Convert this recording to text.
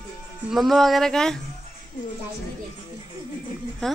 मम्मा वगैरह कहाँ है? हाँ।